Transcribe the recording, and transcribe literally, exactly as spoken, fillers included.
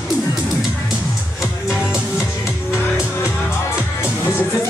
Is it